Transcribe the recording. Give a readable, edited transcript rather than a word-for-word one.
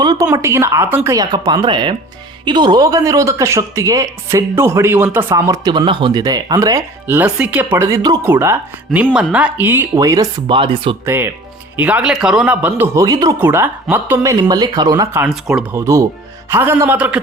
ಸ್ವಲ್ಪ ಮಟ್ಟಿಗಿನ ಆತಂಕ ಯಾಕಪ್ಪ ಅಂದ್ರೆ, ಇದು ರೋಗ ನಿರೋಧಕ ಶಕ್ತಿಗೆ ಸೆಡ್ಡು ಹೊಡೆಯುವಂತ ಸಾಮರ್ಥ್ಯವನ್ನ ಹೊಂದಿದೆ. ಅಂದ್ರೆ ಲಸಿಕೆ ಪಡೆದಿದ್ರೂ ಕೂಡ ನಿಮ್ಮನ್ನ ಈ ವೈರಸ್ ಬಾಧಿಸುತ್ತೆ. ಈಗಾಗಲೇ ಕರೋನಾ ಬಂದು ಹೋಗಿದ್ರೂ ಕೂಡ ಮತ್ತೊಮ್ಮೆ ನಿಮ್ಮಲ್ಲಿ ಕರೋನಾ ಕಾಣಿಸ್ಕೊಳ್ಬಹುದು. ಹಾಗಂದ ಮಾತ್ರಕ್ಕೆ.